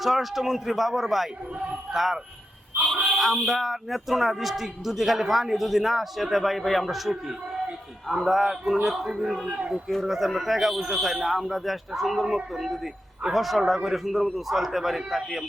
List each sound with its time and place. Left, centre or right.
0.0 s speech: centre
9.5 s speech: centre
9.9 s speech: centre